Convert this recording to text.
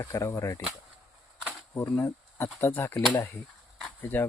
11 व्हरायटीचा पूर्ण आत्ता झाकलेला आहे. त्याच्या.